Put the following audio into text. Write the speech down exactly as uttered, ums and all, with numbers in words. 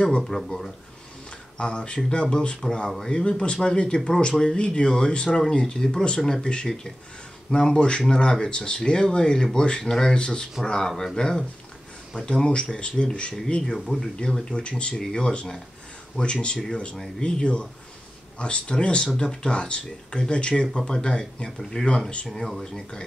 Пробора, а всегда был справа. И вы посмотрите прошлое видео и сравните, и просто напишите, нам больше нравится слева или больше нравится справа, да? Потому что я следующее видео буду делать очень серьезное, очень серьезное видео о стресс-адаптации. Когда человек попадает в неопределенность, у него возникает